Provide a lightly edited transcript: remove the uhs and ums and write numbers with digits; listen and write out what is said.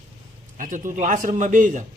હા, તો તું તો આશ્રમમાં બેસી જા.